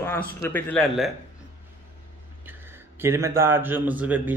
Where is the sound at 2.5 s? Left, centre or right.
Centre.